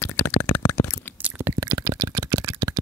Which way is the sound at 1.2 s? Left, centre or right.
Right.